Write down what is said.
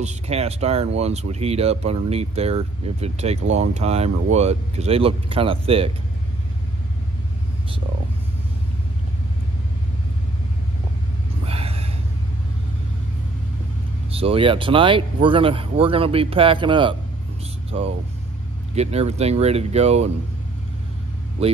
Cast iron ones would heat up underneath there if it'd take a long time or what, because they look kind of thick. So yeah, tonight we're gonna be packing up. So getting everything ready to go and leave.